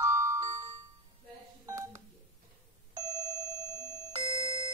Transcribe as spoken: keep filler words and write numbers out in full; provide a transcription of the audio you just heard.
Перші.